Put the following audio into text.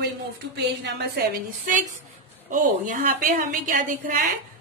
We'll move to page number 76. Oh, यहाँ पे हमें क्या दिख रहा है?